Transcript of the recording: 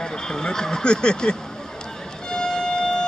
Gelut.